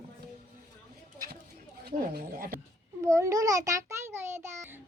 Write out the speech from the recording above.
বন্ধুরা, টাকাই করে দাও।